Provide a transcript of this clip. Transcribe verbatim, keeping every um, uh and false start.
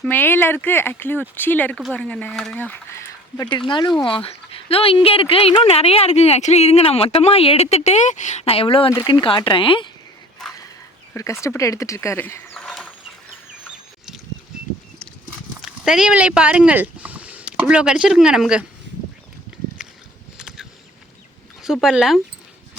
மேலே இருக்குது, ஆக்சுவலி உச்சியில் இருக்குது பாருங்கள் நிறையா. பட் இருந்தாலும் இதோ இங்கே இருக்குது, இன்னும் நிறையா இருக்குங்க. ஆக்சுவலி இருங்க, நான் மொத்தமாக எடுத்துட்டு நான் எவ்வளோ வந்திருக்குன்னு காட்டுறேன். ஒரு கஷ்டப்பட்டு எடுத்துகிட்டு இருக்காரு. தெரியவில்லை பாருங்கள், இவ்வளோ கிடச்சிருக்குங்க நமக்கு. சூப்பர்ல.